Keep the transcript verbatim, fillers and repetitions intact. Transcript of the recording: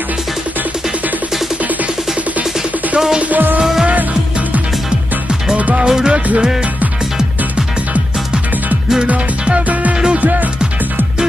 Don't worry about a thing. You know, every little thing.